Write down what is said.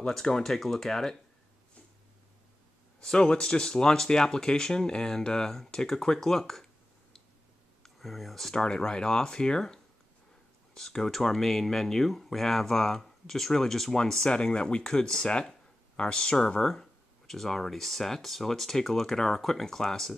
Let's go and take a look at it. So let's just launch the application and take a quick look. We'll start it right off here. Let's go to our main menu. We have just one setting that we could set, our server, which is already set. So let's take a look at our equipment classes.